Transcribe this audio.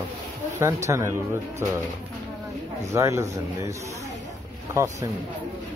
Fentanyl with xylazine is causing.